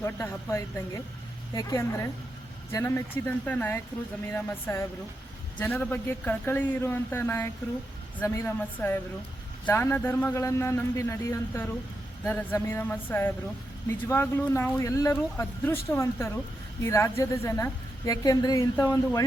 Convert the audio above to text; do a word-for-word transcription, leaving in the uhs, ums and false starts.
ದೊಡ್ಡ ಹಬ್ಬ ಇದ್ದಂಗೆ. ಯಾಕೆಂದರೆ ಜನ ಮೆಚ್ಚಿದಂಥ ನಾಯಕರು ಜಮೀರ್ ಅಹಮದ್ ಸಾಹೇಬರು, ಜನರ ಬಗ್ಗೆ ಕಳಕಳಿ ಇರುವಂಥ ನಾಯಕರು ಜಮೀರ್ ಅಹಮದ್ ಸಾಹೇಬರು, ದಾನ ಧರ್ಮಗಳನ್ನು ನಂಬಿ ನಡೆಯುವಂಥವ್ರು ದರ ಜಮೀರ್ ಅಹಮದ್ ಸಾಹೇಬರು. ನಿಜವಾಗ್ಲೂ ನಾವು ಎಲ್ಲರೂ ಅದೃಷ್ಟವಂತರು ಈ ರಾಜ್ಯದ ಜನ. ಯಾಕೆಂದರೆ ಇಂಥ ಒಂದು ಒಳ್ಳೆ.